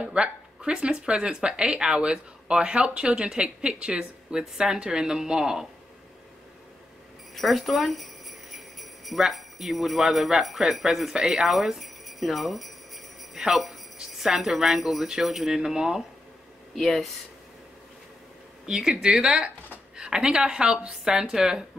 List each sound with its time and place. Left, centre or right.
0.0 s speech: right
7.3 s speech: centre
11.8 s jingle bell: centre
13.9 s speech: centre
16.7 s speech: centre
18.7 s speech: centre